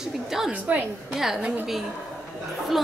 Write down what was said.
Should be done. Spring. Yeah, and then we'll be.